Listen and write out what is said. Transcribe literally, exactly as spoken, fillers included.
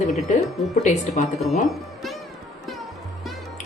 விட்டுட்டு உப்பு டேஸ்ட்டு பார்த்துக்குருவோம்.